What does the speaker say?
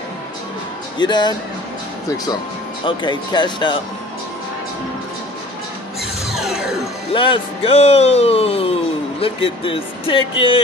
You done? I think so. Okay, cashed out. Let's go. Look at this ticket.